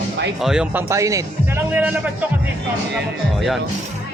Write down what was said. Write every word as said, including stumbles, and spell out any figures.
Oh, yung pampainit. Isa lang nilalabas ko kasi ito. Oh, yan.